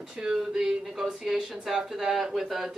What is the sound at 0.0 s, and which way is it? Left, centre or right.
Speech, centre.